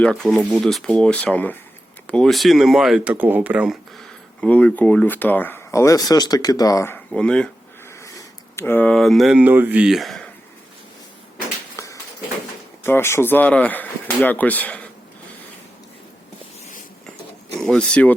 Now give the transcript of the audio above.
Як воно буде з полуосями. Полуосі не мають такого прям великого люфта. Але все ж таки, да, вони не нові. Так що зараз якось оці.